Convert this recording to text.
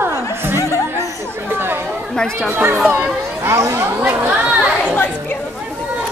Nice job, Cleo.